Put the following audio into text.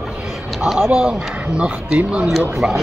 Aber nachdem man ja quasi